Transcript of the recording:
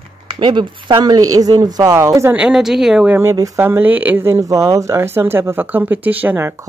Maybe family is involved. There's an energy here where maybe family is involved or some type of a competition or